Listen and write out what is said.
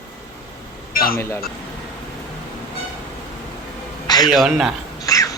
કામીલાલ. અಯ್ಯೋ Anna.